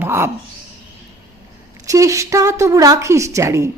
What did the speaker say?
ভাব। চেষ্টা তবু রাখিস জারি।